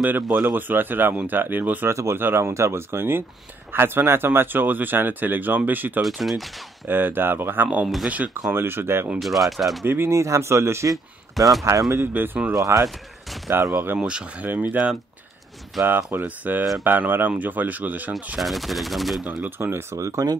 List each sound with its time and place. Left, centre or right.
0.0 s speech: right
1.9 s speech: right
6.0 s speech: centre
6.9 s speech: right
7.8 s speech: centre
8.5 s speech: right
9.2 s speech: centre
9.8 s speech: right
11.3 s speech: centre
11.9 s speech: right
13.9 s speech: centre
15.9 s speech: right
18.4 s speech: centre
19.2 s speech: right